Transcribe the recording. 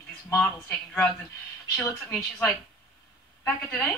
These models taking drugs, and she looks at me and she's like, Becca, did anyone